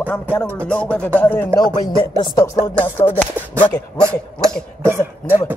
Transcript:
I'm kind of low, everybody know, but never stop, slow down, slow down. Rock it, rock it, rock it, doesn't never.